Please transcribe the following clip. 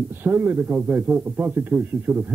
Solely because they thought the prosecution should have